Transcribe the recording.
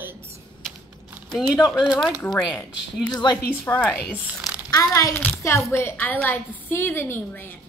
Then you don't really like ranch. You just like these fries. I like stuff with, I like the seasoning ranch.